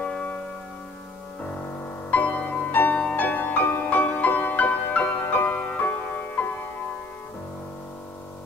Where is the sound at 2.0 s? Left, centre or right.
Left.